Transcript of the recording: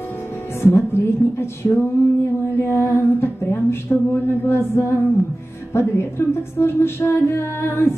Смотреть ни о чем не моля, так прямо, что больно глазам, под ветром так сложно шагать.